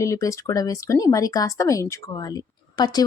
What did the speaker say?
వెల్లుల్లి పేస్ట్ కూడా వేసుకుని మరి కాస్త వేయించుకోవాలి. పచ్చి